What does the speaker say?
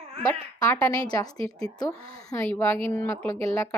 But ಆಟನೇ ಜಾಸ್ತಿ ಇರ್ತಿತ್ತು. ಇವಾಗಿನ ಮಕ್ಳಿಗೆಲ್ಲ.